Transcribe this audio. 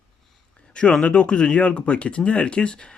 Şu anda 9. yargı paketinde herkes